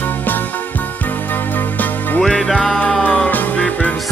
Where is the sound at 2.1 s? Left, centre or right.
Centre.